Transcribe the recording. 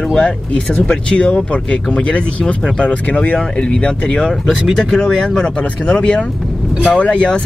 Lugar y está súper chido porque, como ya les dijimos, pero para los que no vieron el video anterior, los invito a que lo vean. Bueno, para los que no lo vieron, Paola ya va a